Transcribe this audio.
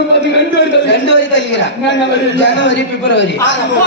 ரெண்டு வரி தள்ளி. ரெண்டு வரி தள்ளிக்கிறேன். என்னென்ன வரி? ஜனவரி, பிப்ரவரி.